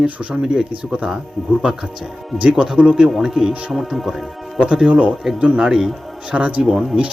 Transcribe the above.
Social মিডিয়ায় কিছু কথা ঘুরপাক খাচ্ছে, যে কথাগুলোকে অনেকেই সমর্থন করেন। কথাটি হলো, একজন নারী সারা জীবন।